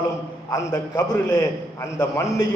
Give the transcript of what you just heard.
அந்த கபரிலே அந்த மண்ணையும்.